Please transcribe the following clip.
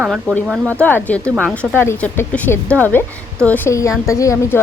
আমার পরিমাণ মতো। আর যেহেতু মাংসটা আর এঁচোড়টা একটু সেদ্ধ হবে, তো সেই আন্দাজেই আমি জল।